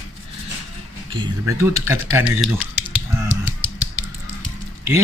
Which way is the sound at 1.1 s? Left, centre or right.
Centre.